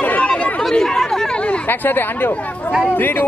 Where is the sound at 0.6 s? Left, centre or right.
Centre.